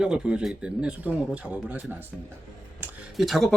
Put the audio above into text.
보여주기 때문에 수동으로 작업을 하진 않습니다. 이 작업